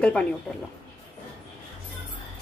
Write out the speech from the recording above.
பண்ணி விட்டுடலாம்.